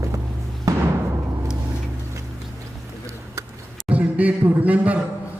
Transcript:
Day to remember.